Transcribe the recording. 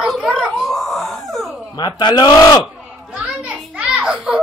¡Mátalo! ¿Dónde está?